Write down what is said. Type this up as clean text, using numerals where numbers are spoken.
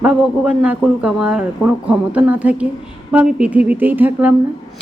বা ভগবান না করুক আমার কোনো ক্ষমতা না থাকে, বা আমি পৃথিবীতেই থাকলাম না।